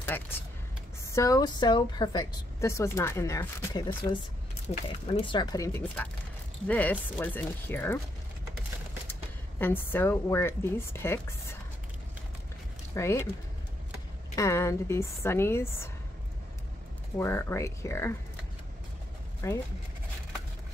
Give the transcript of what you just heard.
Perfect. So, so perfect. This was not in there. Okay, this was, okay, let me start putting things back. This was in here. And so were these picks, right? And these sunnies were right here, right?